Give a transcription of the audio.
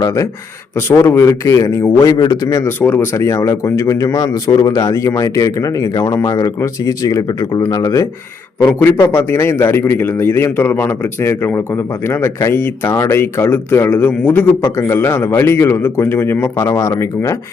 இப்போ சோர்வு இருக்குது, நீங்கள் ஓய்வு எடுத்துமே அந்த சோர்வு சரியாகல, கொஞ்சம் கொஞ்சமாக அந்த சோர்வு வந்து அதிகமாகிட்டே இருக்குன்னா நீங்கள் கவனமாக இருக்கணும், சிகிச்சைகளை பெற்றுக்கொள்வது நல்லது. அப்புறம் குறிப்பாக பார்த்தீங்கன்னா இந்த அறிகுறிகள், இந்த இதயம் தொடர்பான பிரச்சனை இருக்கிறவங்களுக்கு வந்து பார்த்தீங்கன்னா அந்த கை, தாடை, கழுத்து அல்லது முதுகு பக்கங்களில் அந்த வலிகள் வந்து கொஞ்சம் கொஞ்சமாக பரவ ஆரம்பிக்குங்க.